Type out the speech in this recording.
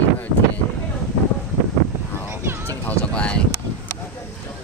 二天，好，镜头转过来。